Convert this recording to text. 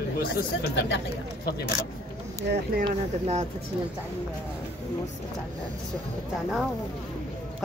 المؤسسة الفندقية. تفضلي مدام. احنا رانا درنا 3 أيام تاع التسويق تاعنا.